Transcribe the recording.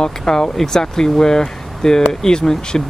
Mark out exactly where the easement should